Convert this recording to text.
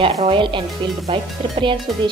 Royal Enfield bike Triprayar സ്വദേശി.